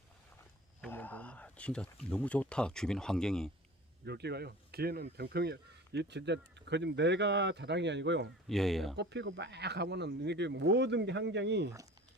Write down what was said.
보면 아, 진짜 너무 좋다. 주변 환경이. 여기가요. 뒤에는 평평이 이 진짜 거짓 내가 자랑이 아니고요. 예, 예. 꽃피고 막 하면은 이게 모든 게 환경이.